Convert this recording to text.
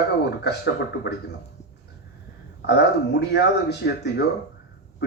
ஒரு கஷ்டப்பட்டு படிக்கணும். அதாவது முடியாத விஷயத்தையோ.